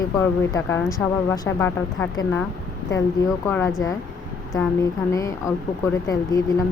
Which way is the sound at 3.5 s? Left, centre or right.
Centre.